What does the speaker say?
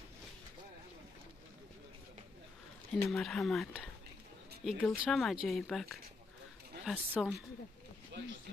Ина марҳамат. Иглшам аҷоибак фасон.